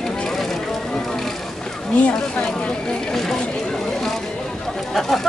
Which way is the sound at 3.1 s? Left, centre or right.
Centre.